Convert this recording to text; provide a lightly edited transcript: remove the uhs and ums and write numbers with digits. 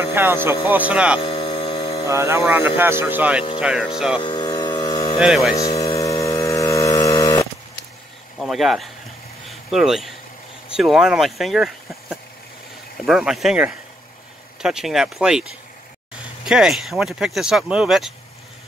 Pounds, so close enough. Now we're on the passenger side tire, so anyways. Oh my God. Literally, see the line on my finger? I burnt my finger touching that plate. Okay, I went to pick this up, move it.